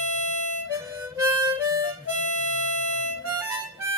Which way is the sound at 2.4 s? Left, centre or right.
Right.